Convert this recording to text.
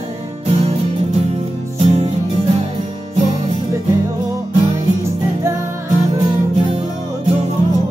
その全てを愛してたあなたと共。